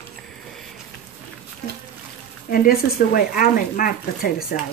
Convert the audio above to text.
And this is the way I make my potato salad.